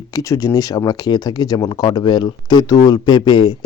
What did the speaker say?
কিছু জিনিস আমরা খেয়ে থাকি, যেমন কটবেল, তেঁতুল, পেঁপে।